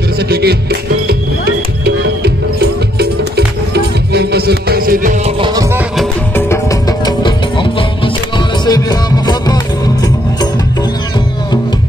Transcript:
Sedikit. Allahumma sholli ala sayyidina Muhammad. Allahumma sholli ala sayyidina Muhammad.